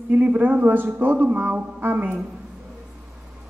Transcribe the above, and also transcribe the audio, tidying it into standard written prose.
E livrando-as de todo o mal. Amém.